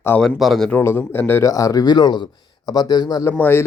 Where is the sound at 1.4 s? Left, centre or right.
Left.